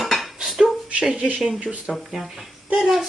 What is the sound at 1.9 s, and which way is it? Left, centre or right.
A woman's voice, centre.